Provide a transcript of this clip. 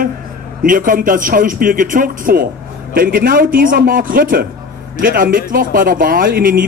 Mir kommt das Schauspiel getürkt vor, denn genau dieser Mark Rutte tritt am Mittwoch bei der Wahl in den